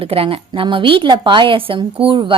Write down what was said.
கொடுக்குறாங்க. நம்ம வீட்டில் பாயாசம், கூழ்,